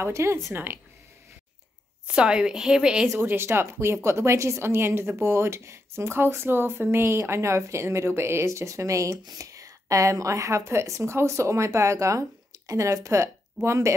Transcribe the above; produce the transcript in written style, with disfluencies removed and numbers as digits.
Our dinner tonight. So here it is all dished up. We have got the wedges on the end of the board, some coleslaw for me. I know I've put it in the middle, but it is just for me. I have put some coleslaw on my burger, and then I've put one bit